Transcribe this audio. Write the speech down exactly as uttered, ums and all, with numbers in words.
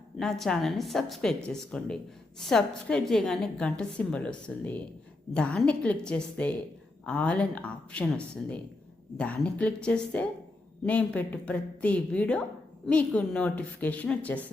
నా ఛానల్ని సబ్స్క్రైబ్ చేసుకోండి. సబ్స్క్రైబ్ చేయగానే గంట సింబల్ వస్తుంది. దాన్ని క్లిక్ చేస్తే ఆల్ అని ఆప్షన్ వస్తుంది. దాన్ని క్లిక్ చేస్తే నేను పెట్టు ప్రతి వీడియో మీకు నోటిఫికేషన్ వచ్చేస్తుంది.